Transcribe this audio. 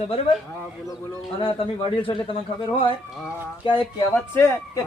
બરોબર? હા, બોલો બોલો. અને તમે વડીલ છો એટલે તમને ખબર હોય કે આ એક કહેવત છે કે.